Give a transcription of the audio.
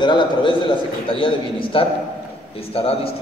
A través de la Secretaría de Bienestar estará distribuyendo.